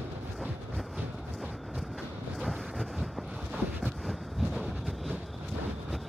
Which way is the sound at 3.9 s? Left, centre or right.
Centre.